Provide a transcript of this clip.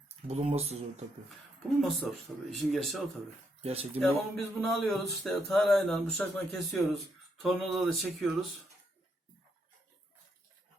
Bulunması da zor tabii. Bulunması zor tabii. İşin gerçeği o tabii. Gerçekten Yani onu biz bunu alıyoruz işte tarayla, bıçakla kesiyoruz. Tornada da çekiyoruz.